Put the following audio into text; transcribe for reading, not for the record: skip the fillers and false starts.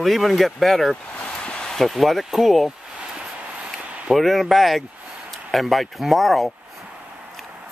It'll even get better. Just let it cool, put it in a bag, and by tomorrow,